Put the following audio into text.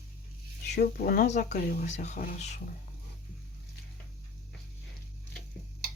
Щоб вона закрилася хорошо.